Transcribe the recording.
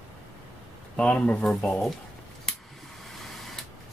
Bottom of our bulb.